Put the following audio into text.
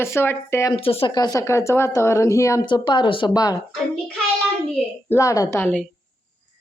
कसं वाटतंय आमचं सकाळ सकाळचं वातावरण? ही आमचं पारोस बाळ. आणि खायला लागलीये. लाडात आलंय.